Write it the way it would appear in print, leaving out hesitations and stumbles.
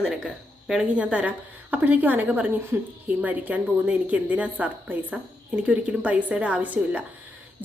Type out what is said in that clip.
നിനക്ക്? വേണമെങ്കിൽ ഞാൻ തരാം. അപ്പോഴത്തേക്കും അനഘ പറഞ്ഞു, ഈ മരിക്കാൻ പോകുന്ന എനിക്ക് എന്തിനാ സാർ പൈസ? എനിക്കൊരിക്കലും പൈസയുടെ ആവശ്യമില്ല.